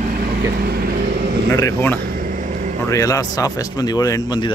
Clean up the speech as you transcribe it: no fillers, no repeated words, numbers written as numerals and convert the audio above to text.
Okay, ನಡ್ರಿ ಹೋಗೋಣ. ನೋಡ್ರಿ, ಎಲ್ಲ ಸ್ಟಾಫ್ ಎಷ್ಟು ಮಂದಿ, 7-8 ಮಂದಿ.